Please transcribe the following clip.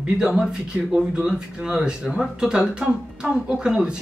Bir de ama fikir, o videoların fikrini araştıran var. Totalde tam o kanal için.